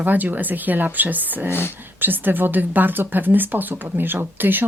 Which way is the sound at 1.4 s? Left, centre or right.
Left.